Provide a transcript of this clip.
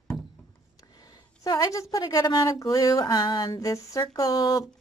So I just put a good amount of glue on this circle.